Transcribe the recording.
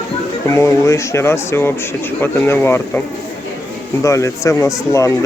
Тому лишній раз його взагалі чіпати не варто. Далі це в нас ландиш.